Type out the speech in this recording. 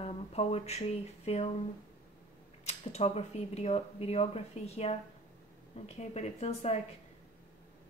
poetry, film, photography, videography here. Okay, but it feels like